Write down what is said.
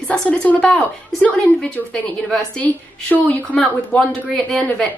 Because that's what it's all about. It's not an individual thing at university. Sure, you come out with one degree at the end of it.